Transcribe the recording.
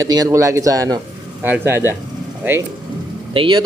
Ingat po lagi sa ano, kalsada. Okay? Thank you.